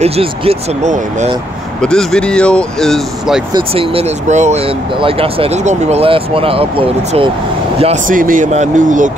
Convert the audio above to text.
It just gets annoying, man. But this video is like 15 minutes, bro. And like I said, this is gonna be my last one I upload until y'all see me in my new